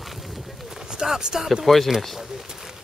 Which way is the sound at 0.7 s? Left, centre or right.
Right.